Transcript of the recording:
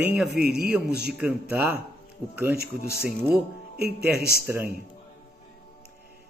Haveríamos de cantar o cântico do Senhor em terra estranha.